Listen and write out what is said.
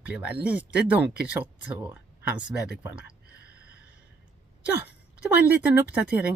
Uppleva lite Don Quijote och hans väderkvarnar. Ja, det var en liten uppdatering.